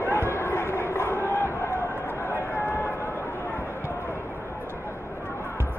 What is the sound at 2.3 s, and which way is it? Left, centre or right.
Run, left.